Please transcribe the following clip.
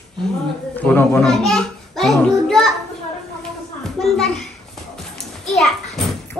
Kono, kono. Boleh duduk. Bentar. Iya.